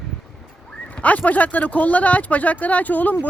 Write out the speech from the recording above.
Aç bacakları, kolları aç, bacakları aç oğlum.